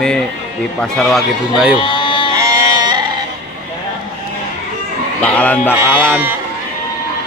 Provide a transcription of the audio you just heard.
Ini di Pasar Wage Bumiayu. Bakalan-bakalan.